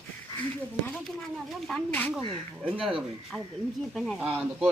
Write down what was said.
இங்கே இப்போ நகைக்கு தண்ணி அங்கே போகும். எங்கே போய்? அதுக்கு இங்கே இப்போ அந்த.